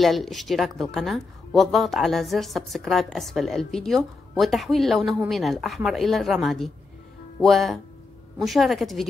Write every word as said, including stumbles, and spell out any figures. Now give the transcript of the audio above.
الاشتراك بالقناة والضغط على زر subscribe أسفل الفيديو وتحويل لونه من الأحمر إلى الرمادي ومشاركة فيديو.